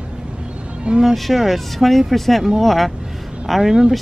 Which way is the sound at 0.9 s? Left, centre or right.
Right.